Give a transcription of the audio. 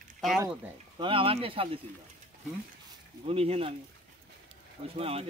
তাও দেয়। তবে আমাকে সাথ দিছিল, ভূমিহীন আমি ওই সময় আমাকে।